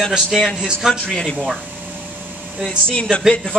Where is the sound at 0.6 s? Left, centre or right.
Centre.